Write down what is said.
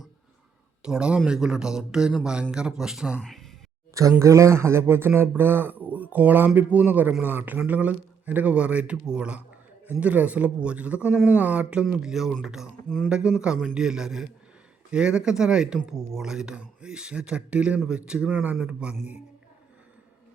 തൊടാൻ സമ്മതിക്കില്ല കേട്ടോ. തൊട്ട് കഴിഞ്ഞാൽ ഭയങ്കര പ്രശ്നമാണ്. ചങ്കുകളെ. അതേപോലെ തന്നെ ഇവിടെ കോളാമ്പി പൂ എന്നൊക്കെ പറയും നമ്മുടെ നാട്ടിൽ. കണ്ടില്ല നിങ്ങൾ? അതിന്റെയൊക്കെ വെറൈറ്റി പൂവുകളാണ്. എന്ത് രസമുള്ള പൂവ് വെച്ചിട്ട്. ഇതൊക്കെ നമ്മുടെ നാട്ടിലൊന്നും ഇല്ല ഉണ്ട് കേട്ടോ. ഉണ്ടെങ്കിൽ ഒന്ന് കമൻറ്റ് ചെയ്യും എല്ലാവരും. ഏതൊക്കെ തരം ഐറ്റം പൂവുകളാണ് കേട്ടോ. ആ ചട്ടിയിൽ ഇങ്ങനെ വെച്ചിങ്ങനെ കാണാനൊരു ഭംഗി.